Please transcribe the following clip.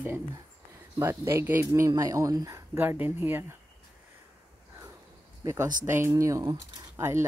But they gave me my own garden here because they knew I